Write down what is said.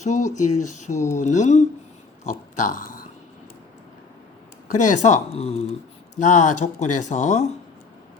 일 수는 없다. 그래서 나 조건에서.